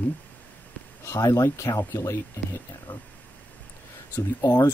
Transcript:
Highlight calculate, and hit enter. So the R is